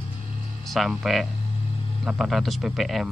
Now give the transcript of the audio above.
sampai 800 ppm.